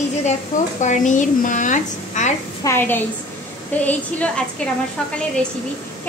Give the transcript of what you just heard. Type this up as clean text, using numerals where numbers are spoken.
এই যে দেখো পনির, মাছ আর ফ্রায়েড রাইস। তো এই ছিল আজকের আমার সকালের রেসিপি।